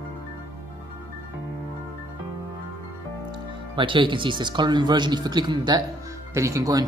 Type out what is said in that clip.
Right here you can see it says color inversion. If you click on that, then you can go and